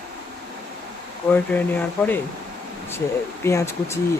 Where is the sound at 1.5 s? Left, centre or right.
Centre.